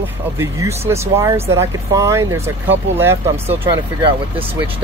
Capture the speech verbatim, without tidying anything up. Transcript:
Of the useless wires that I could find. There's a couple left. I'm still trying to figure out what this switch